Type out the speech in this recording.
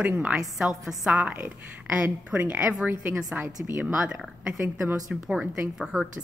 Putting myself aside and putting everything aside to be a mother. I think the most important thing for her to